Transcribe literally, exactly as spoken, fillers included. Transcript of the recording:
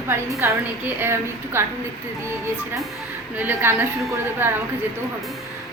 পারিনি, কারণ একে আমি একটু কার্টুন দেখতে দিয়ে গিয়েছিলাম, নইলে কান্না শুরু করে দেবে আর আমাকে যেতেও হবে।